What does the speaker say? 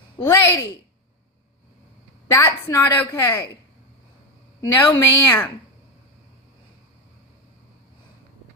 Lady, that's not okay. No, ma'am.